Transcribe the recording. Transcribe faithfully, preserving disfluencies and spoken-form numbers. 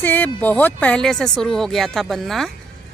से बहुत पहले से शुरू हो गया था बनना।